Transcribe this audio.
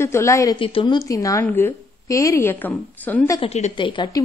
1994 பேரியக்கம் சொந்த கட்டிடத்தை கட்டி.